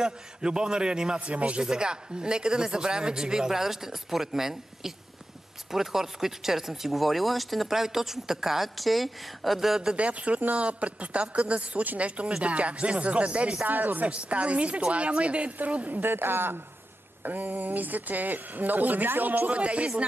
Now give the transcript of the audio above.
Любовна реанимация може да. Вижте сега, нека да не забравяме, че Big Brother ще, според мен и според хората, с които вчера съм си говорила, ще направи точно така, че да даде абсолютна предпоставка да се случи нещо между тях. Ще създаде тази ситуация. Но мисля, че няма и да е трудно. Мисля, че много зависи от поведението.